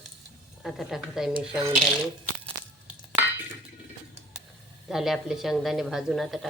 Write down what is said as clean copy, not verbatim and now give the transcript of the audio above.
आता टाकत आहे मी शेंगदाणे. झाले आपले शेंगदाणे भाजून. आता.